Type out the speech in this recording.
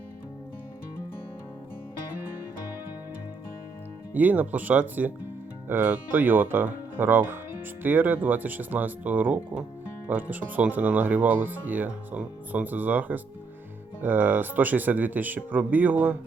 Є й на площадці Toyota RAV4 2016 року. Бачите, щоб сонце не нагрівалося, є сонцезахист. 162 тисячі пробігу.